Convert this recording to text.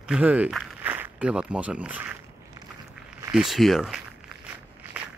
Hei, kevätmasennus is here.